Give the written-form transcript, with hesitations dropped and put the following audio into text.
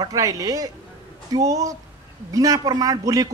भट्टराईले त्यो बिना प्रमाण बोलेको।